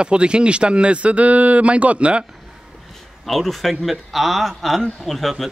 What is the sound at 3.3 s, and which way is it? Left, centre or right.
Speech, centre.